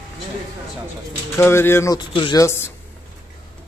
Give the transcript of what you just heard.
Kaveri yerine oturtacağız.